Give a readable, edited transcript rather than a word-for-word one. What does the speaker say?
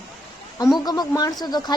અમુક અમુક માણસો તો ખાલી.